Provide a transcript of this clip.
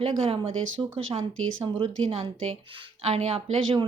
आपल्या घरामध्ये सुख, शांती, समृद्धी नांदते आणि आपल्या जीवनात.